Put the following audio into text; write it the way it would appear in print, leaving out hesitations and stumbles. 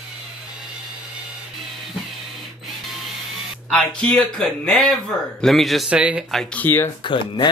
IKEA could never. Let me just say, IKEA could never.